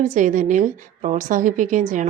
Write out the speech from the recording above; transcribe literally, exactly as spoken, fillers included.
ചെയ്ത് എന്നെ പ്രോത്സാഹിപ്പിക്കുകയും ചെയ്യണം.